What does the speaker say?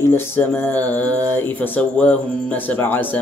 إلى السماء فسواهن 7.